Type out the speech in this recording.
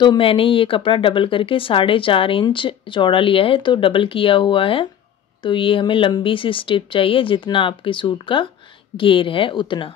तो मैंने ये कपड़ा डबल करके 4.5 इंच चौड़ा लिया है, तो डबल किया हुआ है। तो ये हमें लंबी सी स्ट्रिप चाहिए, जितना आपके सूट का घेर है उतना।